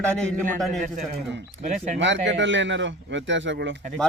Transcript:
ಇಲ್ಲಿ ಮುಟಾನೆ ಐತಿ ಸರ್ ಇನ್ನು. ಮಾರ್ಕೆಟ್ ಅಲ್ಲಿ ಏನಾರು ವ್ಯತ್ಯಾಸಗಳು?